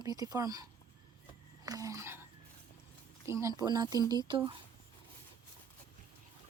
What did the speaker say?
Beauty Farm. Ayan. Tingnan po natin dito.